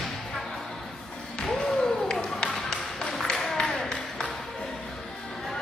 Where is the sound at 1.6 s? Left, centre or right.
Centre.